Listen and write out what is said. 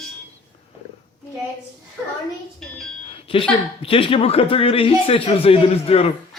Geç. Korne içmeyin. Keşke bu kategoriyi hiç seçmeseydiniz diyorum.